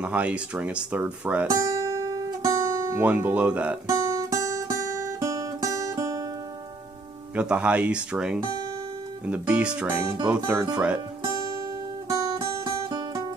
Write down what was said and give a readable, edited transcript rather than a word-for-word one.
The high E string, it's third fret. One below that. Got the high E string and the B string, both third fret.